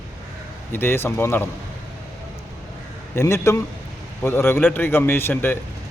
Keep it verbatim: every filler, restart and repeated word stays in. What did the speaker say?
ഇതേ സംഭവം നടന്നു. എന്നിട്ടും റെഗുലേറ്ററി കമ്മീഷന്റെ.